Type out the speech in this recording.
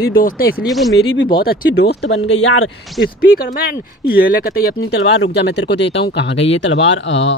दोस्त है, इसलिए वो मेरी भी बहुत अच्छी दोस्त बन गई यार। स्पीकर मैन ये ले कहते अपनी तलवार, रुक जा मैं तेरे को देता हूँ। कहाँ गई ये तलवार?